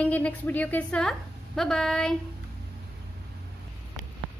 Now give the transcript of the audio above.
Next video के साथ। Bye bye.